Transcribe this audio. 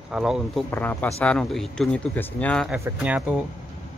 Kalau untuk pernapasan, untuk hidung itu biasanya efeknya tuh.